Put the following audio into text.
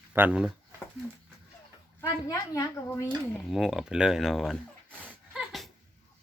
ปั่นมึงดู ปั่นยังยังก็บ่มีนี่ โม่เอาไปเลยเนาะวัน